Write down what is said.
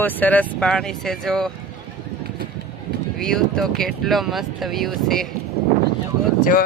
સરસ પાણી છે. જો વ્યૂ તો કેટલો મસ્ત વ્યૂ છે જો.